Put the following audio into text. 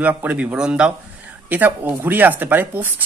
করে বিবরণ দাও। এটা ঘুরিয়ে আসতে পারে।